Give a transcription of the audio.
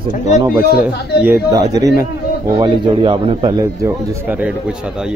दोनों बछड़े ये दाजरी में, वो वाली जोड़ी आपने पहले जो जिसका रेट पूछा था।